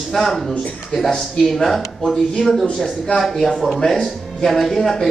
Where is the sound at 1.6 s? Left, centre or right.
Centre.